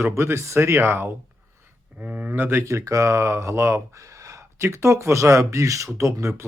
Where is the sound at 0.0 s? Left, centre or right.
Right.